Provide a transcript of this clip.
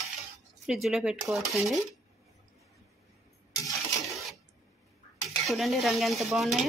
ఫ్రిడ్జ్లో పెట్టుకోవచ్చండి. చూడండి రంగు ఎంత బాగున్నాయో.